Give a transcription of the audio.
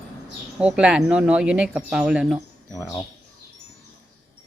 6 ล้านเนาะเนาะอยู่ในกระเป๋าแล้วเนาะ จังว่าเอา